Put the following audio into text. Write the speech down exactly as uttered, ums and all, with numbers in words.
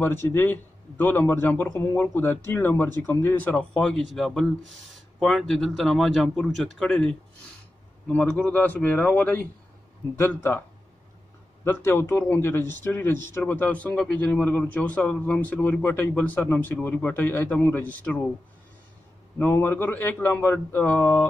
چې دی، دو لمبر جمپر خو مونږ ورکو، دا تین لمبر چې کوم دی سره خوا کې چې دا بل point دی، دلته نه ما جمپر اوچت کړی دی. نو ملګرو، تاسو به یې راولئ. دلته دلته یو تور غوندې رجسټر، رجسټر به تاسو څنګه پېژنئ ملګرو؟ چې یو سر نم سلوري پټۍ، بل سر نم سلوري پټۍ، هغې ته مونږ رجسټر وو. نو ملګرو، ایک لمبر.